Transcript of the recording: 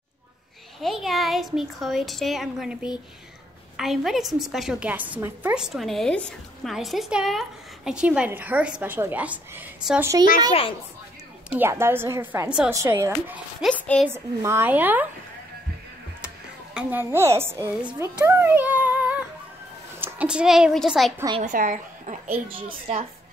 Hey guys, me Chloe. Today I invited some special guests. My first one is my sister, and she invited her special guest. So I'll show you my friends. Yeah, those are her friends. So I'll show you them. This is Maya, and then this is Victoria. And today we just like playing with our AG stuff.